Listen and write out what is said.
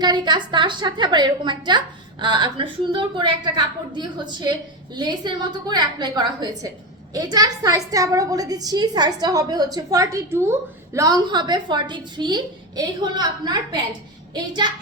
কাজ, তার সাথে আবার এরকম একটা আপনার সুন্দর করে একটা কাপড় দিয়ে হচ্ছে লেসের মতো করে অ্যাপ্লাই করা হয়েছে। এটার সাইজটা আবারও বলে দিচ্ছি, সাইজটা হবে হচ্ছে 42, লং হবে 43। এই হলো আপনার প্যান্ট। এইটা।